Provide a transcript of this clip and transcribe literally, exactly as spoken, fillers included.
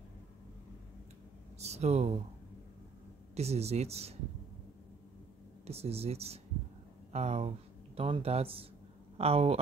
So this is it. This is it. I've done that. I'll.